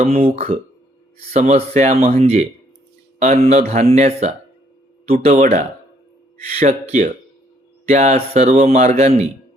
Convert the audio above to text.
प्रमुख समस्या म्हणजे अन्नधान्याचा तुटवडा. शक्य त्या सर्व मार्गांनी.